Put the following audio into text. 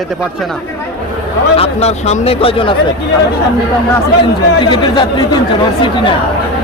যেতে পারছে না। আপনার সামনে কয়জন আছে? আমার সামনে তো আমরা আছি তিনজন, টিকিটের যাত্রী তিনজন, ওর সিটি নাই।